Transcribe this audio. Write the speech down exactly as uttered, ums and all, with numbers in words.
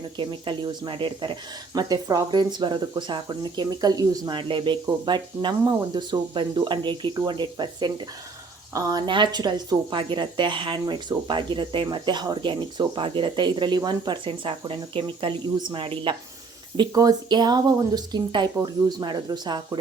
Chemical use ಮಾಡಿರ್ತಾರೆ. ಮತ್ತು fragrance ಬರೋದಕ್ಕೂ ಸಹ ಕೂಡ ಕೆಮಿಕಲ್ ಯೂಸ್ ಮಾಡಲೇಬೇಕು. ಬಟ್ ನಮ್ಮ ಒಂದು ಸೋಪ್ ಬಂದು ಹಂಡ್ರೆಡ್ಗೆ two hundred percent natural soap ಆಗಿರುತ್ತೆ, ಹ್ಯಾಂಡ್ಮೇಡ್ ಸೋಪ್ ಆಗಿರುತ್ತೆ ಮತ್ತು ಆರ್ಗ್ಯಾನಿಕ್ ಸೋಪ್ ಆಗಿರುತ್ತೆ. ಇದರಲ್ಲಿ ಒನ್ ಪರ್ಸೆಂಟ್ ಸಹ ಕೂಡ ಕೆಮಿಕಲ್ ಯೂಸ್ ಮಾಡಿಲ್ಲ. Because ಯಾವ ಒಂದು ಸ್ಕಿನ್ ಟೈಪ್ ಅವ್ರು ಯೂಸ್ ಮಾಡಿದ್ರು ಸಹ ಕೂಡ.